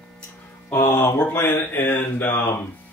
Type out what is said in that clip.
We're playing in.